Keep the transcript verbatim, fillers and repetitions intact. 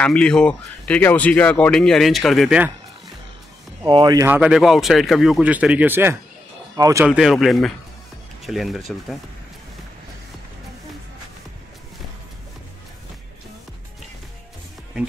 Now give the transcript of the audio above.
Family हो, ठीक है, उसी के अकॉर्डिंग ही अरेंज कर देते हैं। और यहाँ का देखो आउटसाइड का व्यू कुछ इस तरीके से है। आओ चलते हैं एरोप्लेन में। चलिए अंदर चलते हैं।